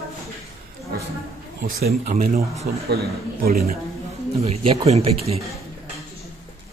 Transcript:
8. 8 a meno? Polina. Polina. Dobre, ďakujem pekne.